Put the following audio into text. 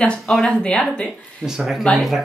Obras de arte. Eso es, que ¿vale?